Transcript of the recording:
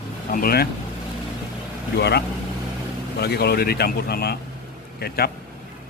Sambelnya juara, apalagi kalau udah dicampur sama kecap.